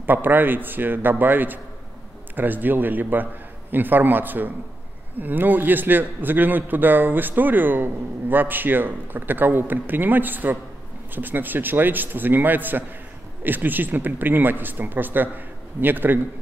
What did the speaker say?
поправить, добавить разделы либо информацию. Ну, если заглянуть туда в историю вообще как такового предпринимательства, собственно, все человечество занимается исключительно предпринимательством. Просто некоторые